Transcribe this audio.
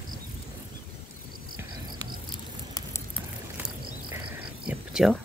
예쁘죠?